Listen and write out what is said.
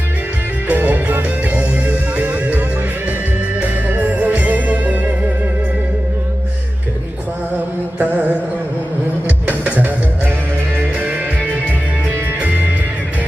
ก็คงบ่หยุดเดียว เกินความตั้งใจ